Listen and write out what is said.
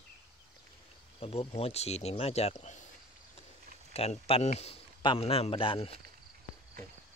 ระบบหัวฉีดนี่มาจากการปั่นปั๊มน้ำบาดาล